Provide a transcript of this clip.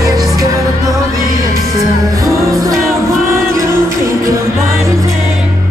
I just gotta know the answer. Who's the one you think about today?